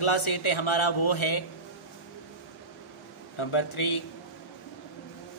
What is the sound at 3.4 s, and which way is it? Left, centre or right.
Speech, left.